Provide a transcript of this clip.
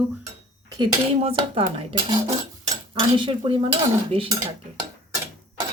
খেতেই মজা তা না, এটা কিন্তু আমিষের পরিমাণও অনেক বেশি থাকে।